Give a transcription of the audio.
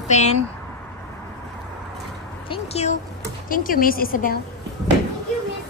Pen. Thank you. Thank you, Miss Isabel. Thank you, Miss.